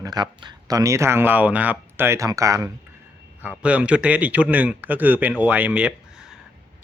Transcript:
นะครับ ตอนนี้ทางเรานะครับได้ทำการ เพิ่มชุด test อีกชุดหนึ่งก็คือเป็น OIMF.